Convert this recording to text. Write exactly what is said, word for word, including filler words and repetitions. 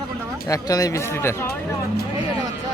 একটা নেই বিশ লিটার।